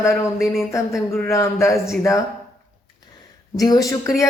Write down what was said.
روندے نیں دھن دھن گرو رام داس جی دا۔ جی اوہ شکریہ۔